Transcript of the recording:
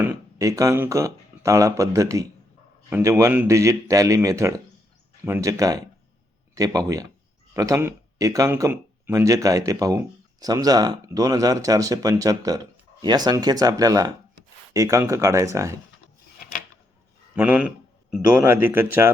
एकांक ताळा पद्धती म्हणजे one digit tally method म्हणजे काय ते पाहूया. प्रथम एकांक म्हणजे काय ते पाहू. समजा 2475 या संख्येचा आपल्याला एकांक काढायचा आहे, म्हणून 2 अधिक 4.